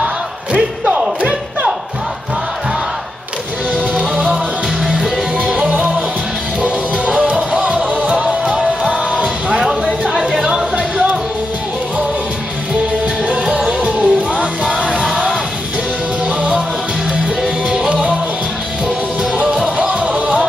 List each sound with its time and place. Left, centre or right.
4.8 s music: centre
6.6 s music: right
8.2 s music: centre
10.0 s a sound: centre
13.2 s music: right
17.6 s music: right
19.4 s music: centre
20.2 s music: right